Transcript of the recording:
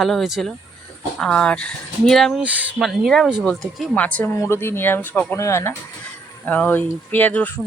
ভালো হয়েছিল। আর নিরামিষ, মানে নিরামিষ বলতে কি, মাছের মুড়ো দিয়ে নিরামিষ কখনোই হয় না, ওই পেঁয়াজ রসুন।